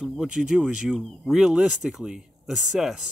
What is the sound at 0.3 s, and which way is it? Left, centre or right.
Speech, right.